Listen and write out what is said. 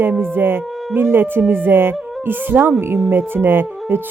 Milletimize, İslam ümmetine ve